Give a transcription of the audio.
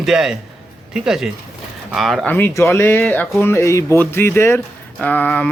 দেয়, ঠিক আছে। আর আমি জলে এখন এই বদ্রিদের।